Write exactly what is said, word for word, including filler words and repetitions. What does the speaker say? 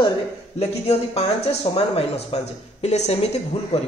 ଲେଖିଦିଅନ୍ତି ପାଞ୍ଚ ସମାନ ମାଇନସ୍ ପାଞ୍ଚ। ପିଲେ ସେମିତି ଭୁଲ କରିବ।